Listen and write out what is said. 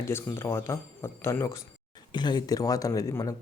చేసుకున్న తర్వాత మొత్తాన్ని ఇలా ఈ తర్వాత అనేది మనం.